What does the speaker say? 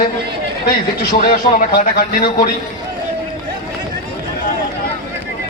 Please একটু সরে আসুন, আমরা খেলাটা কন্টিনিউ করি।